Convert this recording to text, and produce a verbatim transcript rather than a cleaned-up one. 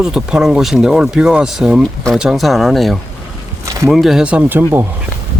소주도 파는 곳인데 오늘 비가 와서 음, 어, 장사 안 하네요. 멍게, 해삼, 전복.